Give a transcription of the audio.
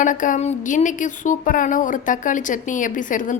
வணக்கம். இன்றைக்கி சூப்பரான ஒரு தக்காளி சட்னி எப்படி செய்கிறதுன்னு.